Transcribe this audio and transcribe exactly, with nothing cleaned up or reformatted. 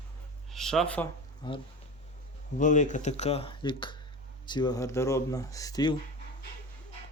Шафа гар- велика така, як ціла гардеробна, стіл.